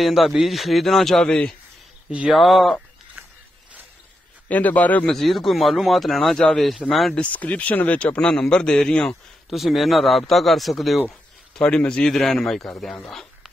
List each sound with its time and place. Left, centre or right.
0.0 s a man's voice: centre
2.0 s speech: centre
2.3 s a man's voice: centre
3.2 s a sound: right
4.5 s a man's voice: left
5.1 s a man's voice: centre
6.3 s a man's voice: centre
6.9 s a man's voice: centre
7.2 s speech: left
8.3 s a man's voice: centre
9.5 s a man's voice: centre
11.5 s a man's voice: centre